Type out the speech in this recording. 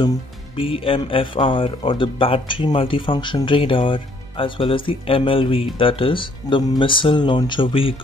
BMFR or the Battery Multifunction Radar, as well as the MLV, that is the Missile Launcher Vehicle.